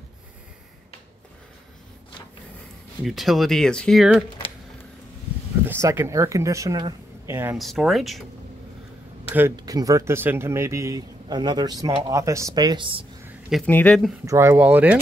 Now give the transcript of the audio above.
Utility is here for the second air conditioner and storage. Could convert this into maybe another small office space if needed. Drywall it in.